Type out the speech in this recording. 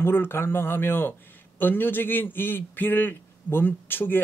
물을 갈망하며 은유적인 이 비를 멈추게.